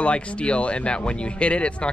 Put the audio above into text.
Like steel in that when you hit it, it's not